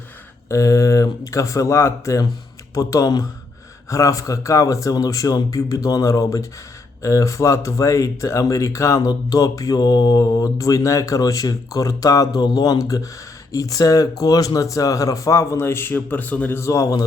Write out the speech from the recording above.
Кафе латте, потім граф какао, це воно ще вам півбідона робить. Flat white, американо, допіо, двойне, коротше, кортадо, long. І це кожна ця графа, вона ще персоналізована.